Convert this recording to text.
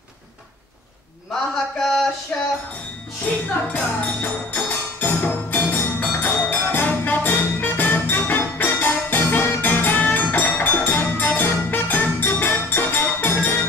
Mahakáša. Chidakasha.